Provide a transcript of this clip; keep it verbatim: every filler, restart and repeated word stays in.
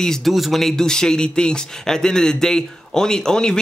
These dudes when they do shady things. At the end of the day, only only.